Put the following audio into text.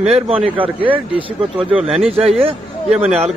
मेहरबानी करके डीसी को तवज्जो लेनी चाहिए। ये मनिहाल।